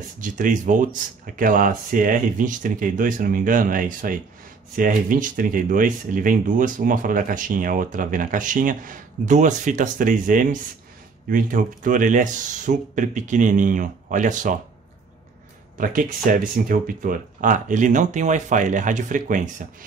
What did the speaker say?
De 3 volts, aquela CR2032, se não me engano, é isso aí. CR2032, ele vem duas, uma fora da caixinha, a outra vem na caixinha, duas fitas 3M e o interruptor ele é super pequenininho, olha só. Para que que serve esse interruptor? Ah, ele não tem Wi-Fi, ele é radiofrequência.